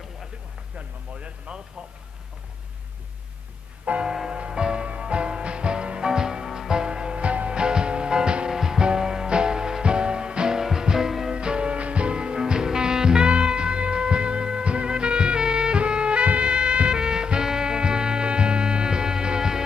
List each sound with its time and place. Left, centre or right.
0.7 s a sound: right
4.0 s music: centre
11.3 s music: right